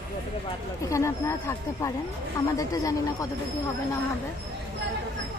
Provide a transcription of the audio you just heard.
এখানে আপনারা থাকতে পারেন। আমাদেরটা জানি না কতটা কি হবে না হবে।